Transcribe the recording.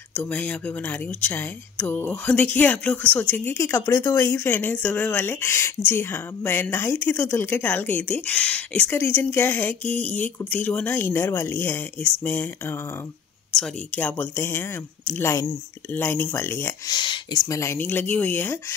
तो मैं यहाँ पे बना रही हूँ चाय। तो देखिए आप लोग सोचेंगे कि कपड़े तो वही पहने हैं सुबह वाले। जी हाँ, मैं नहाई थी तो धुल के डाल गई थी। इसका रीज़न क्या है कि ये कुर्ती जो है ना इनर वाली है, इसमें सॉरी क्या बोलते हैं, लाइनिंग वाली है, इसमें लाइनिंग लगी हुई है।